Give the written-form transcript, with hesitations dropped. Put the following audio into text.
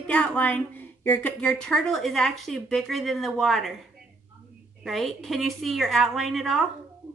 Outline. Your turtle is actually bigger than the water, right? Can you see your outline at all?